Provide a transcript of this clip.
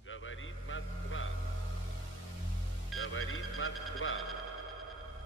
Говорит Москва. Говорит Москва.